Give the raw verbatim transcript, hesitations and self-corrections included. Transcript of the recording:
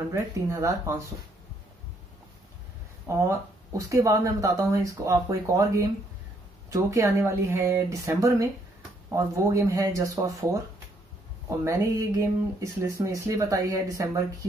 तीन हजार पाँच सौ। और उसके बाद मैं बताता हूँ इसको आपको एक और गेम जो कि आने वाली है दिसंबर में, और वो गेम है just for four. और मैंने ये गेम इस लिस्ट में इसलिए बताई है दिसंबर की।